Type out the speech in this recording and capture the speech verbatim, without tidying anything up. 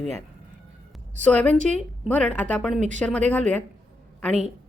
घेऊयात. सोयाबीनची भरड आता आपण मिक्सरमध्ये घालूयात आणि.